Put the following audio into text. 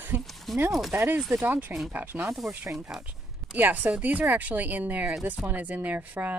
No, that is the dog training pouch, not the horse training pouch. Yeah, so these are actually in there. This one is in there from